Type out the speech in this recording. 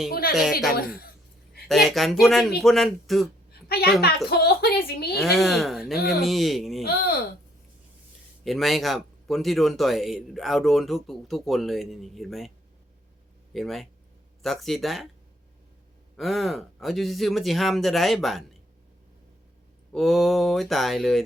ผู้นั้น แตกกัน แตกกัน ผู้นั้นถืก พยานปากโทยังสิมี เออ ยังจะมีอีกนี่ เออ เห็นไหมครับ คนที่โดนต่อย เอาโดนทุกคนเลยนี่ เห็นไหม เห็นไหม ศักดิ์สิทธิ์นะ เออ เอาอยู่ซื่อๆ มันสิห้ามจะได้บาดนี่ โอ้ย ตายเลย